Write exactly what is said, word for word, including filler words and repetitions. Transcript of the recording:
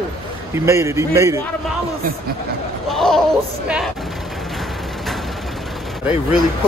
He made it. He made it. Guatemala's. Oh, snap. They really put.